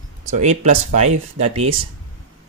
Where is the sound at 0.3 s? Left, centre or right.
Right.